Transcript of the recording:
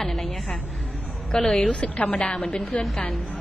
อะไรเงี้ยค่ะ ก็เลยรู้สึกธรรมดาเหมือนเป็นเพื่อนกัน